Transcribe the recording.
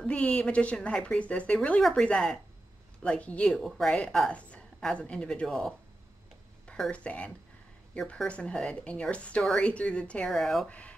The Magician and the High Priestess, they really represent like you, right? Us as an individual person, your personhood and your story through the tarot.